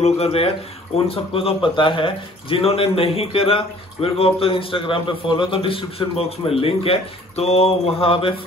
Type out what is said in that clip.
कर रहे हैं उन सबको तो पता है, जिन्होंने नहीं करा मेरे को अब तक इंस्टाग्राम पे फॉलो, तो डिस्क्रिप्शन बॉक्स में लिंक है, तो वहां पे।